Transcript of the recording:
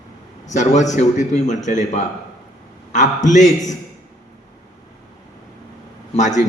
सर्वात शेवटी तुम्ही म्हटलेले पहा, आपलेच माझे.